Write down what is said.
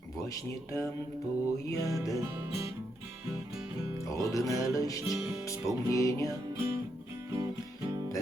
Właśnie tam pojadę odnaleźć wspomnienia.